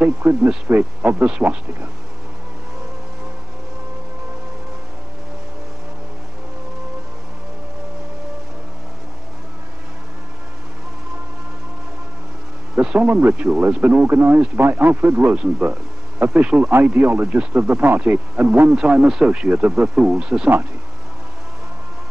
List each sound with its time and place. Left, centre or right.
0.0 s a man's voice: right
12.7 s a man's voice: centre